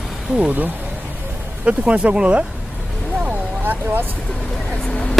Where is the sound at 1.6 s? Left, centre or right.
Right.